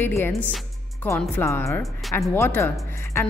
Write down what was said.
Ingredients: corn flour and water, and